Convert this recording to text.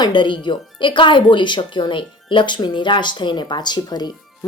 ડરી ગયો. એ કાંઈ બોલી શક્યો નહીં. લક્ષ્મી નિરાશ થઈને પાછી ફરી.